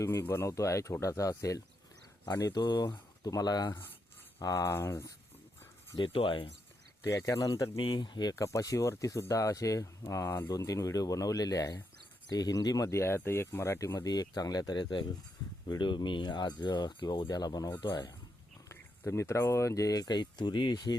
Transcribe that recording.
मी बनवतो आहे, छोटासा असेल आणि तो तुम्हाला देतो आहे. तर याच्यानंतर मी हे कपाशीवरती सुद्धा असे 2-3 व्हिडिओ बनवलेले आहे. ते हिंदीमध्ये आहे, तर एक मराठीमध्ये एक चांगल्या तऱ्हेचा व्हिडिओ मी आज किंवा उद्याला बनवतो आहे. तर मित्रांनो, जे काही तुरी ही.